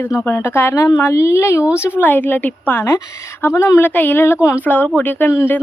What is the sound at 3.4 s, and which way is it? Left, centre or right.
Speech, left.